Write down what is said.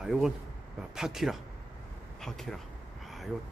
요건 파키라. 요.